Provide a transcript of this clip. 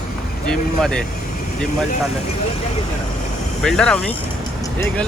जिममध्ये चाललोय. बिल्डर आहो मी.